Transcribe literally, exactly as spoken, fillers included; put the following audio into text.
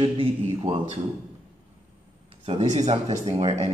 Should be equal to, so this is I'm testing where n